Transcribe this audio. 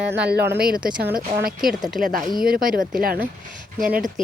നല്ലോണം വെയിലത്ത് വെച്ച് അങ്ങോട്ട് ഉണക്കിയെടുത്തിട്ടില്ല. ഇതാ ഈ ഒരു പരുവത്തിലാണ് ഞാൻ.